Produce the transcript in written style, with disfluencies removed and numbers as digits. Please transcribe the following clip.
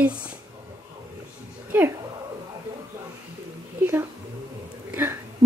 Here. Here you go.